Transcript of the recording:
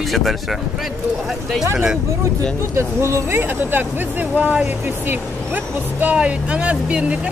Вообще дальше. Надо уберуть оттуда з голови, а то так визивають усіх, випускають, а нас бідних.